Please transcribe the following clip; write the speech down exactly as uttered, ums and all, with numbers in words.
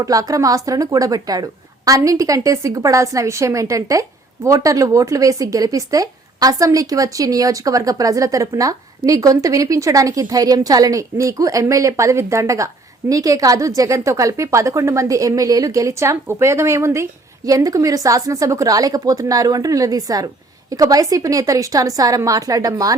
కోట్ల అక్రమ ఆస్తులను కూడబెట్టాడు. అన్నింటికంటే సిగ్గుపడాల్సిన విషయం ఏంటంటే, ఓటర్లు ఓట్లు వేసి గెలిపిస్తే అసెంబ్లీకి వచ్చి నియోజకవర్గ ప్రజల తరపున నీ గొంతు వినిపించడానికి ధైర్యం చాలని నీకు ఎమ్మెల్యే పదవి దండగా. నీకే కాదు, జగన్తో కలిపి పదకొండు మంది ఎమ్మెల్యేలు గెలిచాం, ఉపయోగమేముంది? ఎందుకు మీరు శాసనసభకు రాలేకపోతున్నారు అంటూ నిలదీశారు. ఇక వైసీపీ నేతలు ఇష్టానుసారం మాట్లాడడం.